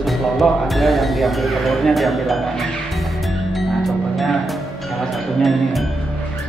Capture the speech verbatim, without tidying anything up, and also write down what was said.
Loloh ada yang diambil telurnya, diambil anaknya. Nah, contohnya salah satunya ini.